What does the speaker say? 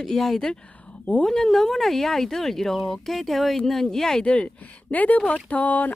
이 아이들 5년 넘으나 이 아이들 이렇게 되어 있는 이 아이들 레드버튼.